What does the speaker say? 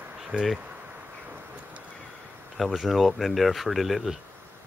See? That was an opening there for the little.